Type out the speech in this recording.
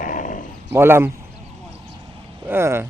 หมอลำ